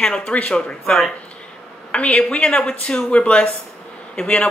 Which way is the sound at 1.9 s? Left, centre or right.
Left.